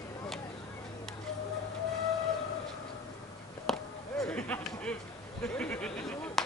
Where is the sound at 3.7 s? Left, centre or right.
Centre.